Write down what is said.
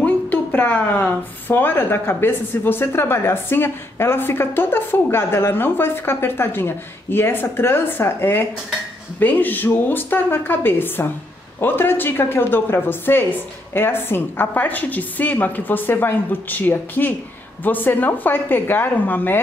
Muito pra fora da cabeça, se você trabalhar assim, ela fica toda folgada, ela não vai ficar apertadinha. E essa trança é bem justa na cabeça. Outra dica que eu dou pra vocês é assim, a parte de cima que você vai embutir aqui, você não vai pegar uma